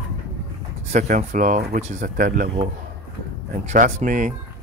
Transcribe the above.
Second floor, which is the third level. And trust me,